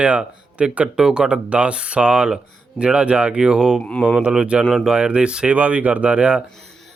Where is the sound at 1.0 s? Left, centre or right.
Centre.